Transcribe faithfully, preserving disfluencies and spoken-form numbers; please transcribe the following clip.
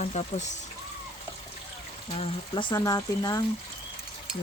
Tapos, uh, haplas na natin ng.